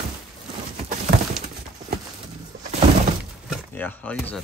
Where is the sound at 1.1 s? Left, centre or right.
Right.